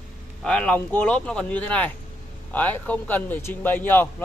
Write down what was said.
Đấy, lòng cua lốp nó còn như thế này. Đấy, không cần phải trình bày nhiều.